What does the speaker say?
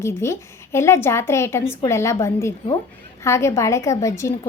ಹೋಗಿದ್ವಿ. ಎಲ್ಲ ಜಾತ್ರೆ ಐಟಮ್ಸ್ಗಳೆಲ್ಲ ಬಂದಿದ್ವು. ಹಾಗೆ ಬಾಳೆಕಾಯಿ ಬಜ್ಜಿನ.